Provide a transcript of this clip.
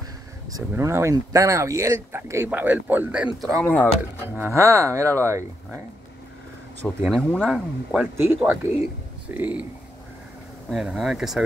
Se ve una ventana abierta aquí para ver por dentro. Vamos a ver. Ajá, míralo ahí. ¿Eh? So, tienes un cuartito aquí. Sí. Mira, a ver qué se ve.